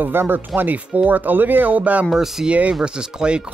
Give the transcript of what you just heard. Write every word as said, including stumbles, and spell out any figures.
November twenty-fourth, Olivier Aubin-Mercier versus Clay.